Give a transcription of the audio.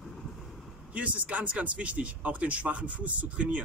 Hier ist es ganz, ganz wichtig, auch den schwachen Fuß zu trainieren.